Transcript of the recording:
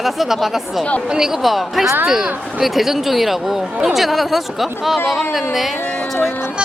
받았어? 나 받았어. 아니 이거 봐. 카이스트. 여기 대전존이라고. 홍지연 하나 사줄까? 아, 마감됐네. 저희.